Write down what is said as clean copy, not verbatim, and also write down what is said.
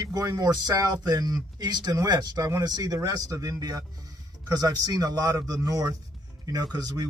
Keep going more south and east and west. I want to see the rest of India because I've seen a lot of the north, you know, because we